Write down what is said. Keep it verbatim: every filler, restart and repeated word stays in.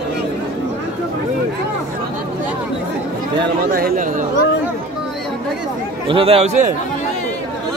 হয়েছে?